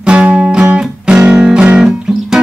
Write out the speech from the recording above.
(no speech)